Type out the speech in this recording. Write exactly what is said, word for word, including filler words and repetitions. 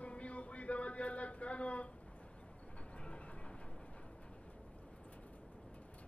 Miu puri damadi alla kano.